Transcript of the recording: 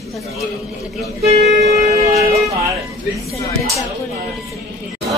बस लगे। चलो मिलते हैं आपको रेलवे स्टेशन पे।